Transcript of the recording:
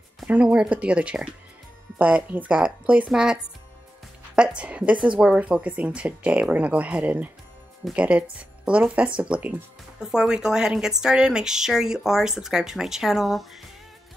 I don't know where I put the other chair, but he's got placemats. But this is where we're focusing today. We're gonna go ahead and get it a little festive looking. Before we go ahead and get started, make sure you are subscribed to my channel.